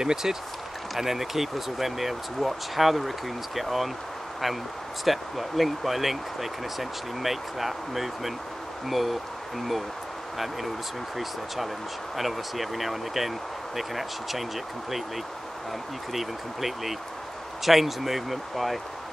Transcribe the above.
Limited, and then the keepers will then be able to watch how the raccoons get on, and step like link by link they can essentially make that movement more and more in order to increase their challenge. And obviously every now and again they can actually change it completely. You could even completely change the movement by